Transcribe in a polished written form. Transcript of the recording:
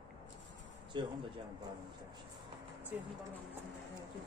Ceyhun da gəlin bayramımıza. Ceyhun balamızın.